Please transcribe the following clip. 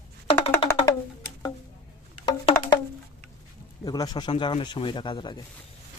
এগুলা শ্মশান জাগানোর সময় এটা কাজে লাগে।